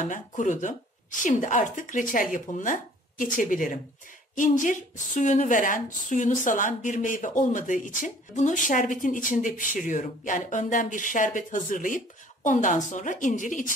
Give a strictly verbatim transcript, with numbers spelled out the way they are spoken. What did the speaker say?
Kurudu. Şimdi artık reçel yapımına geçebilirim. İncir suyunu veren, suyunu salan bir meyve olmadığı için bunu şerbetin içinde pişiriyorum. Yani önden bir şerbet hazırlayıp ondan sonra inciri içine